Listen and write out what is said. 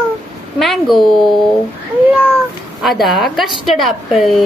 Mango. అదా custard Apple.